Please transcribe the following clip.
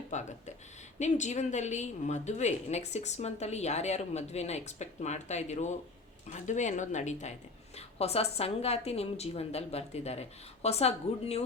ಆಗುತ್ತೆ ನಿಮ್ಮ ಜೀವನದಲ್ಲಿ. ಮದುವೆ ನೆಕ್ಸ್ಟ್ 6 ಮಂತಲ್ಲಿ ಯಾರ್ಯಾರು ಮದುವೆನ ಎಕ್ಸ್ಪೆಕ್ಟ್ ಮಾಡ್ತಾ ಇದ್ದೀರೋ, ಮದುವೆ ಅನ್ನೋದು ನಡೀತಾ ಇದೆ. ಹೊಸ ಸಂಗಾತಿ ನಿಮ್ಮ ಜೀವನದಲ್ಲಿ ಬರ್ತಿದ್ದಾರೆ. ಹೊಸ ಗುಡ್ ನ್ಯೂಸ್.